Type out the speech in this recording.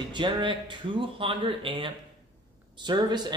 Generac 200 amp service